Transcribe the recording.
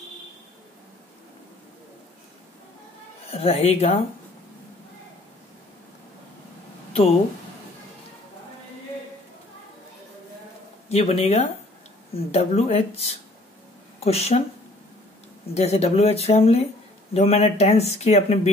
रहेगा, तो ये बनेगा WH question, जैसे WH family जो मैंने टेंस की अपने।